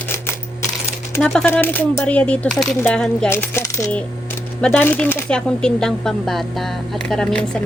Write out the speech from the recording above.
Napakarami kong barya dito sa tindahan, guys, kasi madami din kasi akong tindang pambata at karamihan sa